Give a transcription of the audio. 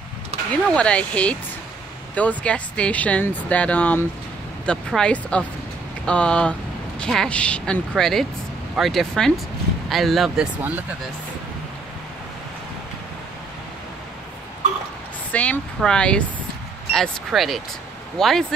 You know what I hate? Those gas stations that the price of cash and credits are different. I love this one. Look at this. Same price as credit. Why is